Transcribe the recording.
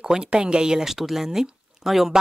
Pengeéles tud lenni, nagyon.